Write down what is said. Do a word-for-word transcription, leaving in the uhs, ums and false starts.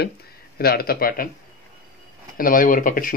இது அடுத்த பேட்டர்ன். இந்த மாதிரி ஒரு பக்கம்.